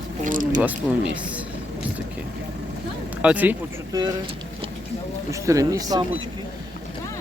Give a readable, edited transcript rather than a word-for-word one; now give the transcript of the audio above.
2,5 місяці. Ось такі. А ці? По 4. По 4 місяці. Самочки.